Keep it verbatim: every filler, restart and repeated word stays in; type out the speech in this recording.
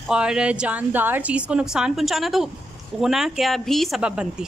और जानदार चीज़ को नुकसान पहुंचाना तो गुनाह का भी सबब बनती।